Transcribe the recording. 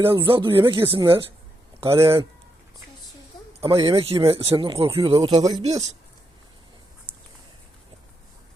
Biraz uzak dur, yemek yesinler. Karen. Şaşırdım. Ama yemek yeme, senden korkuyorlar. O tarafa git biraz.